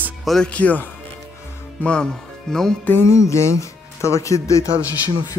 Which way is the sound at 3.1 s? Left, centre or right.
Left.